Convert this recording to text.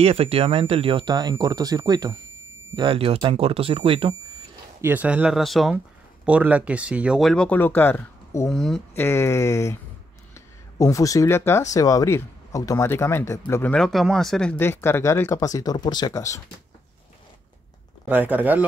Y efectivamente el diodo está en cortocircuito. Ya el diodo está en cortocircuito. Y esa es la razón por la que si yo vuelvo a colocar un fusible acá, se va a abrir automáticamente. Lo primero que vamos a hacer es descargar el capacitor por si acaso. Para descargarlo.